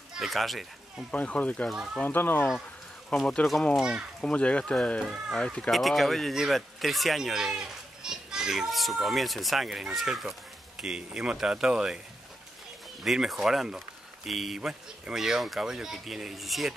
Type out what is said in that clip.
De carrera. Un Paint Horse de carrera. Contanos, Juan Botero, cómo llegaste a este caballo. Este caballo lleva 13 años de su comienzo en sangre, ¿no es cierto? Que hemos tratado de ir mejorando. Y bueno, hemos llegado a un caballo que tiene 17.